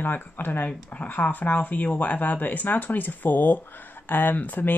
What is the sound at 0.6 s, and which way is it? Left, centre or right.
Speech, left.